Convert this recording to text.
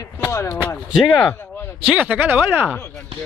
Toda la bala. ¿Llega? ¿Llega hasta acá la bala?